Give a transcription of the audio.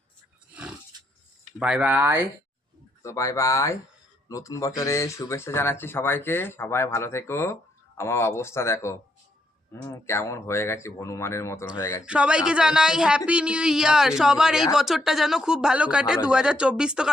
Bye bye. তো bye bye, নতুন বছরে শুভেচ্ছা জানাচ্ছি সবাইকে, সবাই ভালো থেকো। আমার অবস্থা দেখো, কেমন হয়ে গেছে, হনুমানের মতন হয়ে গেছে। সবাইকে জানাই happy new year. সবার এই বছরটা যেন খুব ভালো কাটে। 2024 তো।